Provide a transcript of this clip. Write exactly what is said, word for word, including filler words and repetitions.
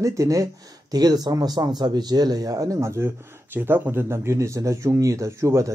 ནི དེ ནས དེ གའི ཚང མ སངས ཚར བའི རྗེས ལ ཡ ཨ ནི ང ཚོའི ཇི ལྟར ཁོང ཚོའི ནམ རྒྱུན ནས འཛིན གྲྭ བཅུ གཉིས དང བཅུ པ དང།